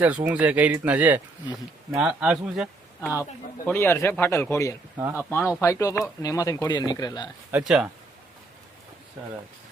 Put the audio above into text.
શું છે, કઈ રીતના છે ને આ શું છે? આ ખોડિયાર છે, ફાટેલ ખોડિયાર. હા. આ પાણો ફાટ્યો હતો ને એમાંથી ખોડિયાર નીકળેલા. અચ્છા, સરસ.